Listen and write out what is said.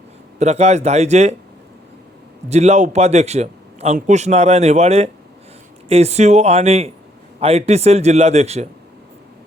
प्रकाश धायजे, जिल्हा उपाध्यक्ष अंकुश नारायण हिवाळे, SCO आणि IT sale जिल्हाध्यक्ष.